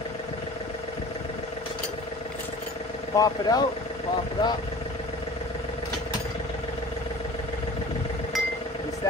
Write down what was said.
Pop it out, pop it up. And